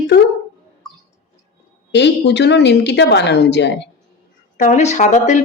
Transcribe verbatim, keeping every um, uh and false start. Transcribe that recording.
কিন্তু এই কুচনো নিমকিটা বানানো যায়। তাহলে সাদা তেল।